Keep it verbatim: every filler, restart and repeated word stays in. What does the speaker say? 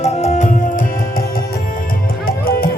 (no speech)